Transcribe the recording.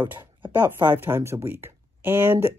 about 5 times a week. And